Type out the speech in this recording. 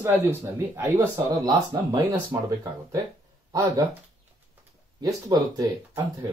Values ನಲ್ಲಿ 50,000 loss ನ minus ಮಾಡಬೇಕಾಗುತ್ತೆ. ಆಗ ಎಷ್ಟು ಬರುತ್ತೆ ಅಂತ ಹೇಳಿ.